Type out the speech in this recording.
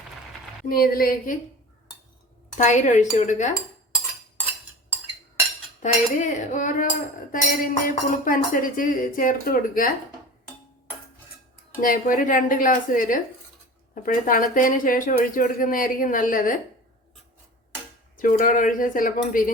ഇനി ഇതിലേക്ക് തൈര് ഒഴിച്ചു കൊടുക്കുക. തൈര് ഓരോ തൈരിന്റെ പുളിപ്പനുസരിച്ച് ചേർത്ത് കൊടുക്കുക. ഞാൻ ഇപ്പോൾ ഒരു 2 ഗ്ലാസ് വരും. അപ്പോൾ തണുത്തതിന് ശേഷം ഒഴിച്ചു കൊടുക്കുന്നതായിരിക്കും നല്ലത്. ചൂടോടെ ഒഴിച്ചാൽ ചിലപ്പം.